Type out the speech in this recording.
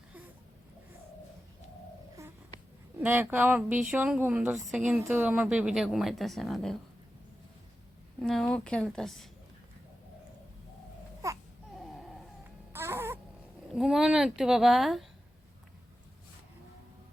দেখো আমার ভীষণ ঘুম ধরছে, কিন্তু আমার বেবিটা ঘুমাইতেছে না। দেখো না, ও খেলতেছে। ঘুমাও না একটু বাবা।